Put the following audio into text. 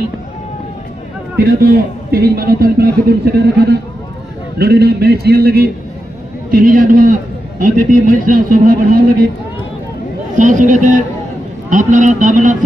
ᱛᱤᱱᱟᱹᱜ ᱫᱚ ᱛᱮᱦᱮᱧ ᱢᱟᱱᱚᱛᱟᱱ ᱯᱮᱲᱟ ᱠᱚᱵᱚᱱ ᱥᱮᱴᱮᱨ ᱟᱠᱟᱱᱟ ᱱᱚᱰᱮᱱᱟᱜ ᱢᱮᱪ ᱧᱮᱞ ᱞᱟᱹᱜᱤᱫ, ᱛᱮᱦᱮᱧᱟᱜ ᱱᱚᱣᱟ ᱚᱛᱤᱛᱷᱤ ᱢᱚᱧᱪ ᱨᱮᱱᱟᱜ ᱥᱳᱵᱷᱟ ᱵᱟᱲᱦᱟᱣ ᱞᱟᱹᱜᱤᱫ, ᱥᱟᱶ ᱥᱚᱸᱜᱮ ᱛᱮ ᱟᱯᱱᱟᱨᱟᱜ ᱫᱟᱢᱟᱱᱟᱜ।